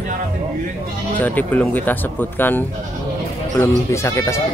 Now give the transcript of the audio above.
Jadi belum kita sebutkan, belum bisa kita sebutkan.